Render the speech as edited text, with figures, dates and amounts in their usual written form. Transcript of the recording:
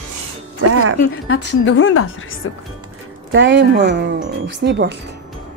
За, над чинь 4 доллар гэсэн үг. За, ийм үсний болт.